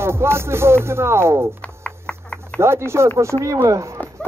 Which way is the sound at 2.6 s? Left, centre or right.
Right.